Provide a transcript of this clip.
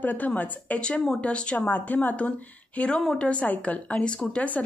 प्रथमच HM मोटर्सच्या माध्यमातून हिरो motorcycle आणि स्कूटर.